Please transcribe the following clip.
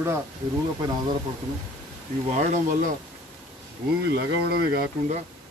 కూడా ఎరువుల పైన ఆధారపడుతున్నాం. ఇవి వాడడం వల్ల భూమి లగవడమే కాకుండా.